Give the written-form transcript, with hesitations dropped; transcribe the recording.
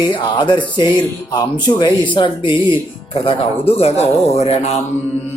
ആദർശൈർ അംശുകൈ സ്രഗ്ഭി കൃതകൗതുകതോരണം.